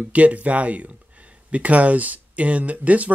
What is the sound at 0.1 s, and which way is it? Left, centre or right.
Speech, right.